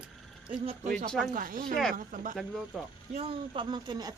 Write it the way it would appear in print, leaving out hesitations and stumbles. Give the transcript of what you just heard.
With Ingat kayo sa pagkain ng Chef. mga taba. Nagluto. Yung pamangkin ni.